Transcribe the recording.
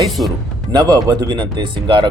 ಮೈಸೂರು ನವ ವಧುವಿನಂತೆ ಸಿಂಗಾರ.